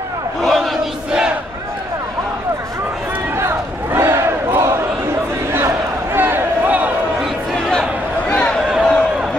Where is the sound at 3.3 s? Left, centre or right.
Right.